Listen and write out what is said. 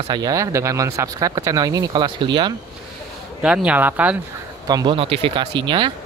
Saya dengan mensubscribe ke channel ini Nicholas William dan nyalakan tombol notifikasinya.